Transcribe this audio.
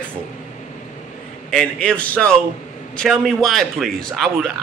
And if so, tell me why, please. I would.